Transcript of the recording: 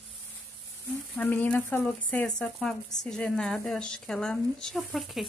A menina falou que isso aí é só com água oxigenada. Eu acho que ela mentiu, porque